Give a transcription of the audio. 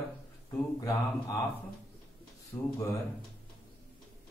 2 gram of sugar.